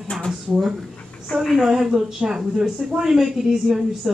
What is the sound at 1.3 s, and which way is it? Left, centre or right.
Speech, left.